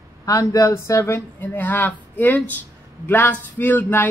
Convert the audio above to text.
Handle 7.5 inch, glass filled.